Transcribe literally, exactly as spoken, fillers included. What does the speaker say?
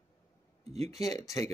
You can't take